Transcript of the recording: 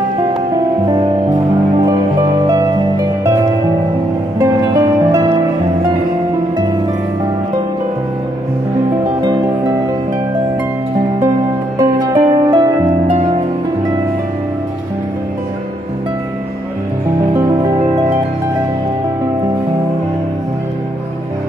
(no speech)